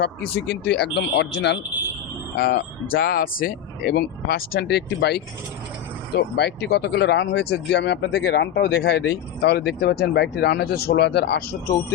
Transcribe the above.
সব কিছু কিন্তু একদম অরিজিনাল যা আছে এবং ফার্স্ট হ্যান্ডের একটি বাইক। তো বাইকটি কত কিলো রান হয়েছে যদি আমি আপনাদেরকে রানটাও দেখাই দিই, তাহলে দেখতে পাচ্ছেন বাইকটি রান হয়েছে 16,834।